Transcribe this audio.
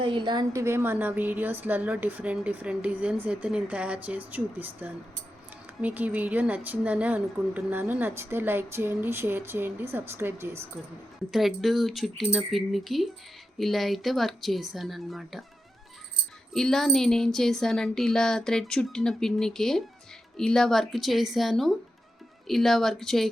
ఇలాంటివే మన వీడియోస్లలో different different designs అయితే నేను తయారు చేసి చూపిస్తాను. మీకు ఈ వీడియో నచ్చిందనే అనుకుంటున్నాను. నచ్చితే లైక్ చేయండి, షేర్ చేయండి, సబ్స్క్రైబ్ చేసుకోండి. థ్రెడ్ చుట్టిన పిన్నికి ఇలా అయితే వర్క్ చేశాను అనమాట. ఇలా నేనేం చేశానంటే ఇలా థ్రెడ్ చుట్టిన పిన్నికే ఇలా వర్క్ చేశాను. ఇలా వర్క్.